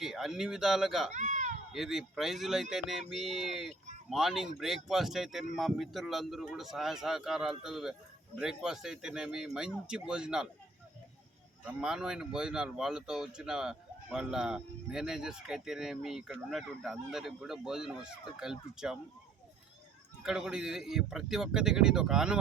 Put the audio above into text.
అన్ని విధాలుగా ఏది ప్రైజులు అయితేనేమి, మార్నింగ్ బ్రేక్ఫాస్ట్ అయితే మా మిత్రులందరూ కూడా సహాయ సహకారాలతో బ్రేక్ఫాస్ట్ అయితేనేమి, మంచి భోజనాలు, బ్రహ్మాండమైన భోజనాలు వాళ్ళతో వచ్చిన వాళ్ళ మేనేజర్స్కి అయితేనేమి, ఇక్కడ ఉన్నటువంటి అందరికి కూడా భోజన వసతి కల్పించాము. ఇక్కడ కూడా ఇది ప్రతి ఒక్క దగ్గర ఇది ఒక ఆనవాయితీ.